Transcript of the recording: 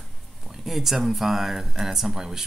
0.875, and at some point we should